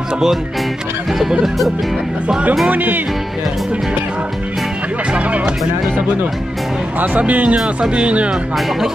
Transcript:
Sabon. Sabon. Dumuni! Panalo sa buno. Ah, sabihin niya, sabihin niya.